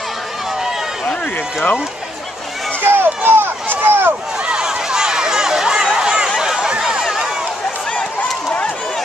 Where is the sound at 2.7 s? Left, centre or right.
Right.